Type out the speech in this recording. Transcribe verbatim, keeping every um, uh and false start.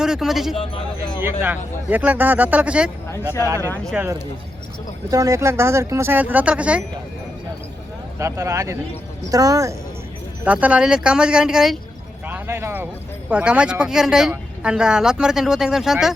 किंमत याची? एक दहा. एक लाख दहा. दाताला कसे आहेत? ऐंशी हजार, ऐंशी हजार. मित्रांनो, एक लाख दहा हजार किंमत सांगायला, तर दाताला कसे आहे? दाताला आले. मित्रांनो, दाताला आलेले आहेत. कामाची गॅरंटी कराईल? का नाही लावा हो. प- कामाची पक्की गॅरंटी राहील आणि लात मारते डोत एकदम शांत.